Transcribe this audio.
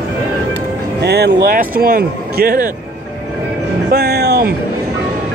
And last one, get it. Bam!